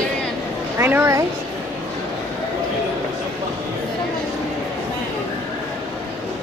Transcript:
I know, right?